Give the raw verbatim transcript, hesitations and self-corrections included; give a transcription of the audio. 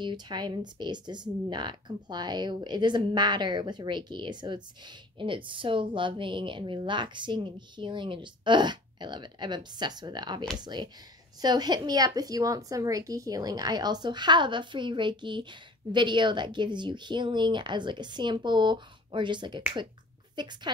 Time and space does not comply. It doesn't matter with Reiki. So it's, and it's so loving and relaxing and healing and just, ugh, I love it. I'm obsessed with it, obviously. So hit me up if you want some Reiki healing. I also have a free Reiki video that gives you healing as like a sample or just like a quick fix kind.